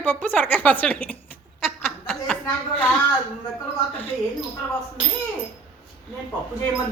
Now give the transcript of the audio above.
పప్పు, సొరకాయ పచ్చడి. అంత చేసినా కూడా ముక్కలు కోస్తుంటే ఏంది ముక్కలు కోస్తుంది, నేను పప్పు చేయమని.